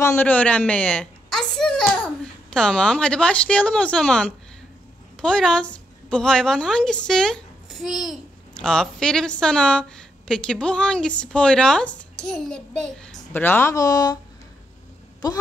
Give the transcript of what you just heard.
Hayvanları öğrenmeye? Asılım. Tamam, hadi başlayalım o zaman. Poyraz, bu hayvan hangisi? Fil. Aferin sana. Peki bu hangisi Poyraz? Kelebek. Bravo. Bu